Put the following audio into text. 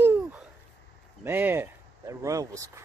Man, that run was